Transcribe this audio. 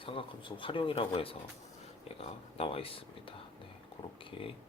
삼각함수 활용이라고 해서 얘가 나와 있습니다. 네, 그렇게.